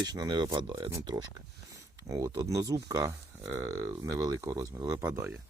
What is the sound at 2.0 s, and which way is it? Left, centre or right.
Speech, right.